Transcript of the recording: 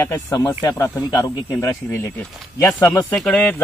काही समस्या प्राथमिक आरोग्य केंद्राशी रिलेटेड, या समस्येकडे.